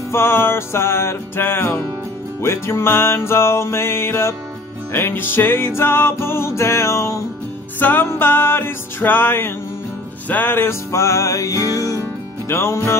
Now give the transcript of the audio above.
Far side of town, with your minds all made up and your shades all pulled down. Somebody's trying to satisfy you. You don't know.